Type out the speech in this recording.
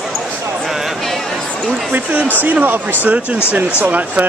We've seen a lot of resurgence in sort of like fair.